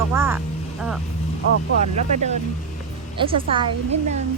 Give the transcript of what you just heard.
บอกว่าออกก่อนแล้วไปเดิน เอ็กซ์ไซส์นิดนึง